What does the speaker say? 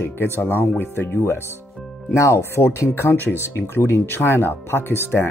Gets along with the US. Now, 14 countries, including China, Pakistan,